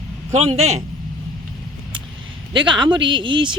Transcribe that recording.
그런데 내가 아무리 이